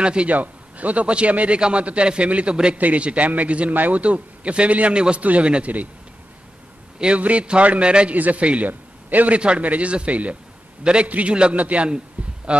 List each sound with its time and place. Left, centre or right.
0.0 s a man's voice: right
0.3 s a man's voice: right
3.7 s a man's voice: right
4.0 s a man's voice: right
7.2 s a man's voice: right
9.4 s a man's voice: right
11.1 s a man's voice: right